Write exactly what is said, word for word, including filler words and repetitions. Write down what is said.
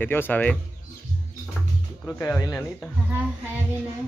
Dios sabe. Yo creo que allá viene Anita. Ajá, allá viene.